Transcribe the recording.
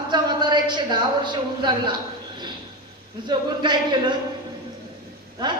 आमचा म्हातारा 110 वर्ष होऊन जगला. जगून काय केलं? हा?